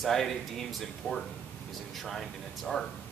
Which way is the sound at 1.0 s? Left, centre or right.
Left.